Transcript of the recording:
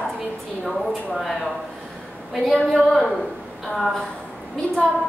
Activity 너무 좋아요. 왜냐하면 meetup.